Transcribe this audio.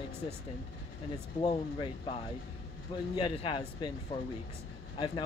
Existent, and it's blown right by, but yet it has been for weeks. I've now